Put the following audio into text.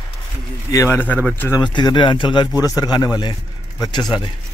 ये हमारे सारे बच्चे से मस्ती कर रहे हैं। आंचल का आज पूरा सर खाने वाले हैं बच्चे सारे।